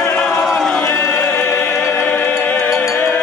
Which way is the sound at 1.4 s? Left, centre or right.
Left.